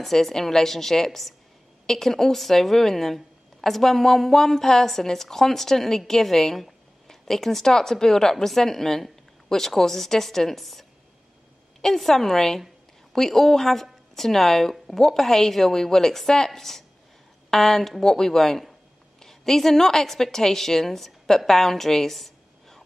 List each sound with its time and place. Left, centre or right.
0.0 s a woman's voice: centre